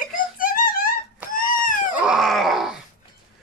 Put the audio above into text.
Ah!